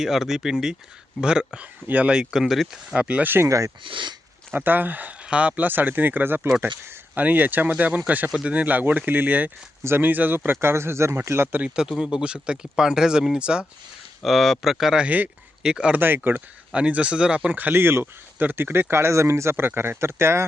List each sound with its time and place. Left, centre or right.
0.0 s speech: centre
2.9 s speech: centre
3.4 s speech: right
4.5 s speech: right
6.8 s a sound: right
7.3 s speech: right
11.6 s speech: centre
14.2 s speech: centre
15.0 s speech: right
15.6 s speech: centre
16.0 s speech: right
16.7 s speech: centre; by 20.4 s right